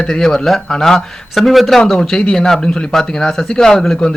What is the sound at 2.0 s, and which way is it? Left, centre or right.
Speech, centre.